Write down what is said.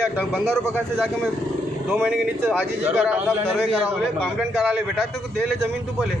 बंगारू प्रकार से जाके मैं 2 महीने के नीचे आजी जी करा, सब सर्वे करा, बोले कंप्लेंट करा ले बेटा, तो दे ले जमीन तू बोले।